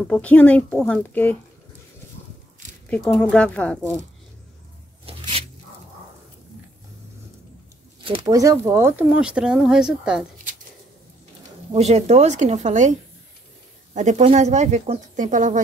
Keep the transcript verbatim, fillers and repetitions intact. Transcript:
Um pouquinho, né, empurrando, porque ficou um lugar vago, ó. Depois eu volto mostrando o resultado. Hoje é doze, que nem eu falei. Aí depois nós vai ver quanto tempo ela vai.